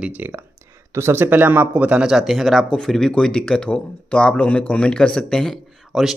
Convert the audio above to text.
लीजिएगा। तो सबसे पहले हम आपको बताना चाहते हैं, अगर आपको फिर भी कोई दिक्कत हो तो आप लोग हमें कमेंट कर सकते हैं और इस।